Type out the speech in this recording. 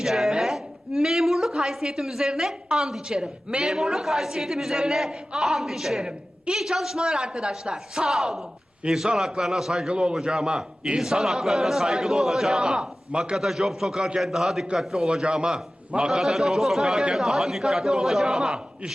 Memurluk haysiyetim üzerine and içerim. Memurluk haysiyetim üzerine and içerim. İyi çalışmalar arkadaşlar. Sağ olun. İnsan haklarına saygılı olacağıma, İnsan haklarına saygılı olacağıma, makata job sokarken daha dikkatli olacağıma, makata job sokarken daha dikkatli olacağıma,